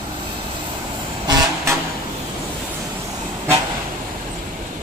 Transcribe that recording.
(no speech)